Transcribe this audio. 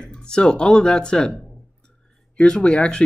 So all of that said, here's what we actually